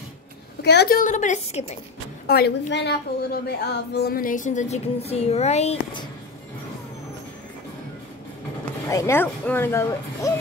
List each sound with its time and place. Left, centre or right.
0.6 s a woman's voice: left
2.2 s a woman's voice: left
8.8 s speech: centre